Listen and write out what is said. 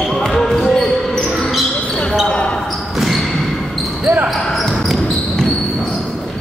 Piena!